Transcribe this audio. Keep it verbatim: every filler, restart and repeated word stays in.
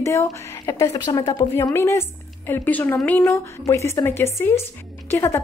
Βίντεο. Επέστρεψα μετά από δύο μήνες, ελπίζω να μείνω, βοηθήστε με κι εσείς και θα τα